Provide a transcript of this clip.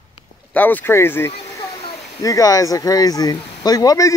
That was crazy. You guys are crazy. Like, what made you